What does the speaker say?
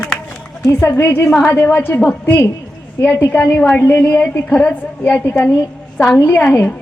ही सगळी जी महादेवाची भक्ती या ठिकाणी वाढलेली आहे ती खरंच या ठिकाणी चांगली आहे.